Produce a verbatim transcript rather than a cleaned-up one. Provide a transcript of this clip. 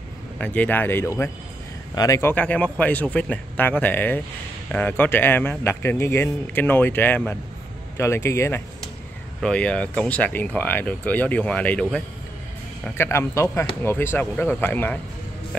À, dây đai đầy đủ hết. Ở đây có các cái móc khóa Isofix này, ta có thể à, có trẻ em á, đặt trên cái ghế, cái nôi trẻ em mà cho lên cái ghế này. Rồi à, cổng sạc điện thoại, rồi cửa gió điều hòa đầy đủ hết. À, cách âm tốt ha, ngồi phía sau cũng rất là thoải mái.